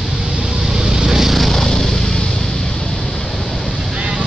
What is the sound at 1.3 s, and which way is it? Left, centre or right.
Vehicle, centre.